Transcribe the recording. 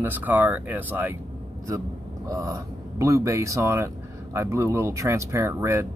This car, as the blue base on it, I blew a little transparent red.